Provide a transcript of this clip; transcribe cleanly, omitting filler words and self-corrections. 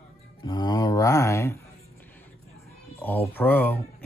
All right. All pro.